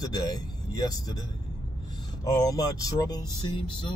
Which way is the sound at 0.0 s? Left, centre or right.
Centre.